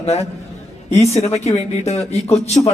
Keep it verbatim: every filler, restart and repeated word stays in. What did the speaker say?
തന്നെ ഈ സിനിമയ്ക്ക് വേണ്ടിയിട്ട് ഈ കൊച്ചു.